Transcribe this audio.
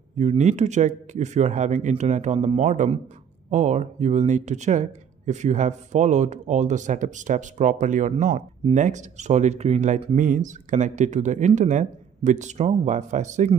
You need to check if you are having internet on the modem, or you will need to check if you have followed all the setup steps properly or not. Next, solid green light means connected to the internet with strong Wi-Fi signal.